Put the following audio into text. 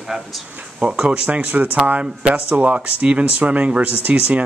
Happens. Well, Coach, thanks for the time. Best of luck. Stevens swimming versus TCN.